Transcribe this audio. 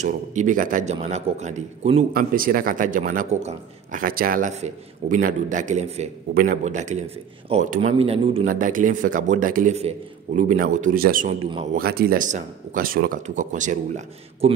Sɔrɔ i bɛ ka taa jamana kɔ kan de, ko n'u empêchera ka taa jamana kɔ kan, a ka ca Ala fɛ u bɛna don da kelen fɛ, u bɛna bɔ da kelen fɛ. Ɔ tuma min na n'u donna da kelen fɛ ka bɔ da kelen fɛ, olu bɛna autorisation d'u ma wagati la sisan, u ka sɔrɔ ka t'u ka concertw la. Ko.